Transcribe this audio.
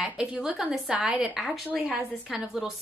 If you look on the side, it actually has this kind of little